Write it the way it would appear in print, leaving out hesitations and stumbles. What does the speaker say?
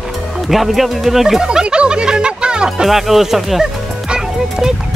Gabi, gabi, gabi, gabi. Pag ikaw, ginano ka. Kinakausap niya.